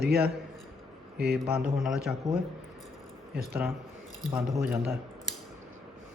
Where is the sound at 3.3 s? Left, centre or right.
Right.